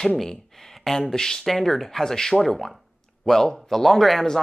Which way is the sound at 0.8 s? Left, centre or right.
Centre.